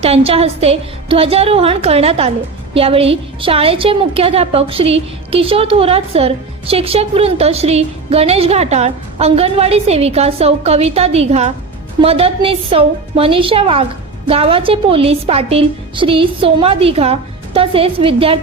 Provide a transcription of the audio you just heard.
त्यांच्या हस्ते ध्वजारोहण करण्यात आले. यावेळी शाळेचे मुख्याध्यापक श्री किशोर थोरात सर, शिक्षक वृंद श्री गणेश घाटाळ, अंगणवाडी सेविका सौ कविता दिघा, मदतनीस सौ मनीषा वाघ, गावाचे पोलीस पाटील श्री सोमा दिघा तसेच विद्यार्थी.